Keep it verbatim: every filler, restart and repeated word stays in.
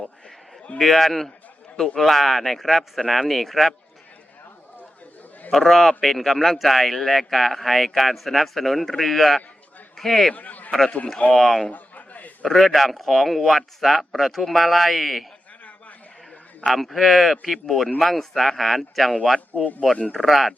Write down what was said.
เดือนตุลานะครับ สนามนี้ครับ รอเป็นกำลังใจและก็ให้การสนับสนุนเรือเทพประทุมทอง เรือดังของวัดสะประทุมมาลัย อำเภอพิบูลมังสาหารจังหวัดอุบลราช